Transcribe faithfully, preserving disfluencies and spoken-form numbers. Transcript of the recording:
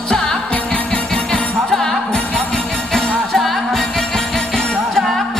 ชัก ชัก ชัก ชัก